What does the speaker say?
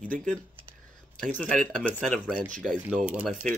You doing good? I'm so excited. I'm a fan of ranch, you guys know. One of my favorite.